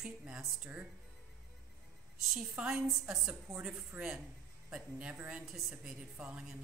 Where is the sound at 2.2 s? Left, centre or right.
Centre.